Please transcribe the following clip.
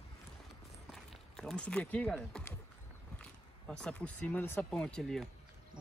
Então vamos subir aqui, galera. Passar por cima dessa ponte ali, ó.